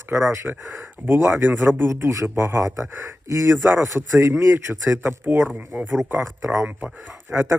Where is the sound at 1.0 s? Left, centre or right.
Right.